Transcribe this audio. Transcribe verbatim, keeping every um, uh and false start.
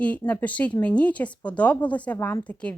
І напишіть мені, чи сподобалося вам таке.